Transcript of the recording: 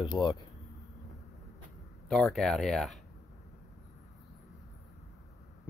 Look. Dark out here.